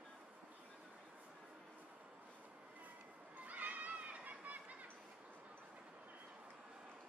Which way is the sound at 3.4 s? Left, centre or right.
Right.